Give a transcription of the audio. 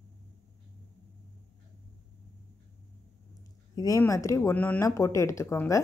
இதே மாதிரி ஒன்று ஒன்றா போட்டு எடுத்துக்கோங்க.